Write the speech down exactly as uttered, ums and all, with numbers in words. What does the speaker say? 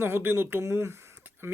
Годину тому.